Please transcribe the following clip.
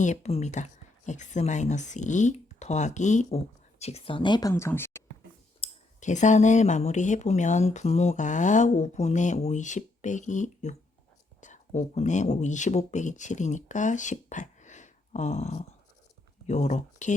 예쁩니다. x-2 더하기 5 직선의 방정식. 계산을 마무리해보면 분모가 5분의 5, 20 빼기 6, 자, 5분의 5, 25 빼기 7이니까 18. 요렇게.